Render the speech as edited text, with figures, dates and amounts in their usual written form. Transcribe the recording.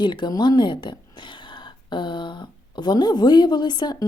Тільки монети. Вони виявилися.